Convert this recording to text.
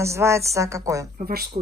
Называется какой? Поварской.